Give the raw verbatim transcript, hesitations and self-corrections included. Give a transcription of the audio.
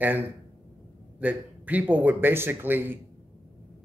And that people would basically